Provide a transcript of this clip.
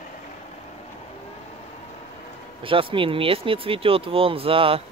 Жасмин местный цветет вон за